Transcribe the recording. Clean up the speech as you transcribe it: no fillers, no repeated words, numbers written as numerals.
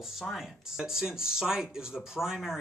Science. That since sight is the primary